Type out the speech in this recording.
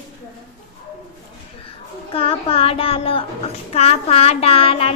కాపాడాల.